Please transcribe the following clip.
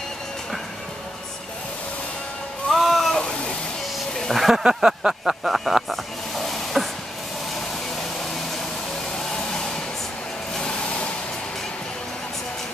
Holy shit.